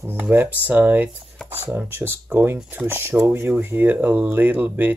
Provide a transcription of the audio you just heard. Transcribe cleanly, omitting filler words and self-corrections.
website. So I'm just going to show you here a little bit.